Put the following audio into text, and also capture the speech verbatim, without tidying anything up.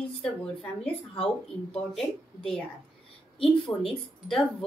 Teach the word families, how important they are. In phonics, the